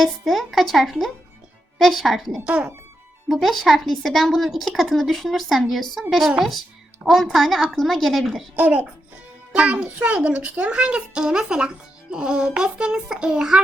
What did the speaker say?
Deste kaç harfli? 5 harfli. Evet. Bu 5 harfli ise ben bunun iki katını düşünürsem diyorsun. 5 5 10 tane aklıma gelebilir. Evet. Yani şöyle demek istiyorum. Hangisi mesela destenin.